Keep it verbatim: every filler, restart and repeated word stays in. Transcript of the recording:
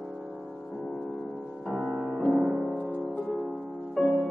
(no speech)